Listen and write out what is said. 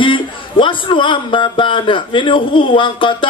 وصل عما بان منه وانقطع.